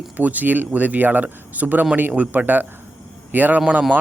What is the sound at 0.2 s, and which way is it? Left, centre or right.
Speech, right.